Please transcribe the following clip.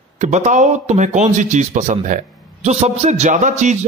कि बताओ तुम्हें कौन सी चीज पसंद है। जो सबसे ज्यादा चीज।